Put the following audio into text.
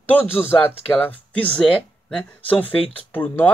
Todos os atos que ela fizer, né, são feitos por nós.